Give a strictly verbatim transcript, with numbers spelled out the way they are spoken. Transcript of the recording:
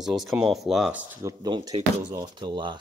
Those come off last. Don't take those off till last.